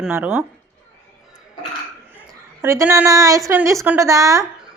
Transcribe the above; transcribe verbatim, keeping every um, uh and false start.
రితునానా ice cream తీసుకుంటుందా?